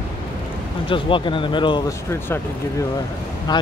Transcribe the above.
I'm just walking in the middle of the street so I can give you a nice